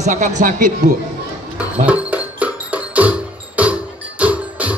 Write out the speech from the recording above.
Merasakan sakit, Bu.